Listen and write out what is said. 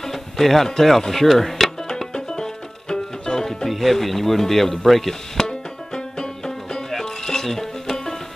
I'll tell you how to tell for sure. If it's oak, it'd be heavy and you wouldn't be able to break it. I just broke that. See?